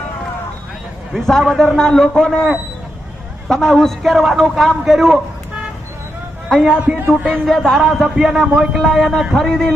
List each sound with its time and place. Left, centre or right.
1.1 s a man's voice: centre
3.5 s a man's voice: centre
6.5 s a man's voice: centre
6.7 s speech: centre
7.4 s a man's voice: centre